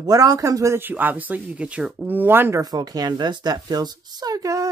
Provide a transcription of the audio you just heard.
What all comes with it? You get your wonderful canvas that feels so good.